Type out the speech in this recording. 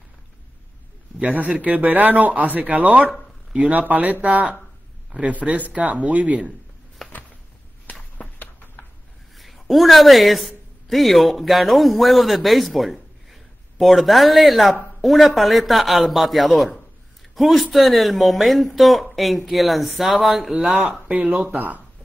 Ya se acerca el verano, hace calor y una paleta refresca muy bien. Una vez, tío ganó un juego de béisbol por darle una paleta al bateador, justo en el momento en que lanzaban la pelota.